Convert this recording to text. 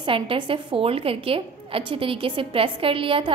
Centre से fold करके अच्छे तरीके से प्रेस कर लिया था।